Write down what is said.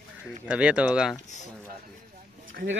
तभी तो होगा। कोई बात नहीं।